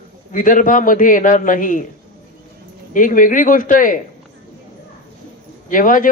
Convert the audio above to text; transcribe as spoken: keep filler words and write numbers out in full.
विदर्भामध्ये येणार नाही. ही एक वेगळी गोष्ट आहे. जेव्हा जेव्हा.